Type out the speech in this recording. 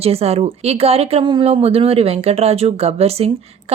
చేశారు. ఈ కార్యక్రమంలో ముదునూరి వెంకటరాజు, గబ్బర్ సింగ్,